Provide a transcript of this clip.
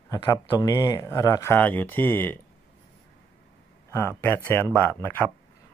นะครับ ตรงนี้ราคาอยู่ที่800,000 บาทนะครับ